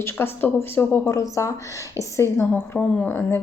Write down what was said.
З того всього гроза і сильного грому не.